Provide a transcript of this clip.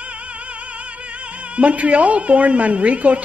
Montreal-born Manrico